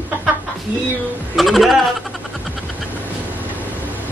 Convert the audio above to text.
Ew. Yeah.